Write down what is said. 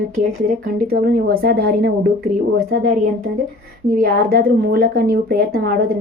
ಕೇಳ್ತಿದ್ರೆ ಖಂಡಿತವಾಗ್ಲೂ ನೀವು ಹೊಸ ದಾರಿನ ಹುಡುಕ್ರಿ. ಹೊಸ ದಾರಿ ಅಂತಂದರೆ ನೀವು ಯಾರ್ದಾದ್ರೂ ಮೂಲಕ ನೀವು ಪ್ರಯತ್ನ ಮಾಡೋದ್ರಿಂದ.